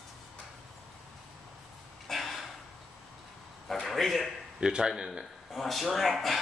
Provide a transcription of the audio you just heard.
I can read it. You're tightening it. Oh, I sure am.